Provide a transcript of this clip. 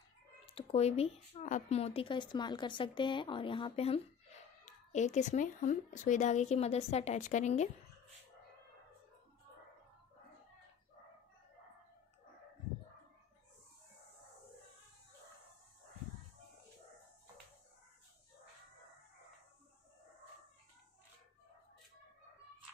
तो कोई भी आप मोती का इस्तेमाल कर सकते हैं। और यहाँ पे हम एक इसमें हम सुई धागे की मदद से अटैच करेंगे।